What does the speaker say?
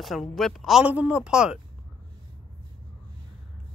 And rip all of them apart.